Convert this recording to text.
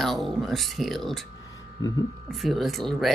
Now almost healed. A few little red.